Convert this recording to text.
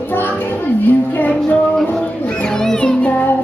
Rockin', you can roll, it doesn't matter.